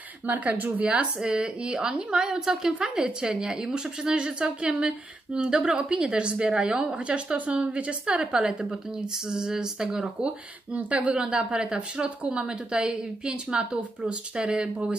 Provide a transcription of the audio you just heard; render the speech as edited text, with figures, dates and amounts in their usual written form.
Marka Juvia's i oni mają całkiem fajne cienie i muszę przyznać, że całkiem dobrą opinię też zbierają, chociaż to są, wiecie, stare palety, bo to nic z tego roku. Tak wygląda paleta w środku. Mamy tutaj 5 matów plus 4 błyski.